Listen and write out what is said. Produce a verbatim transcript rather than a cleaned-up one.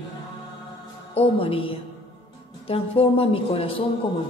Oh María, transforma mi corazón como el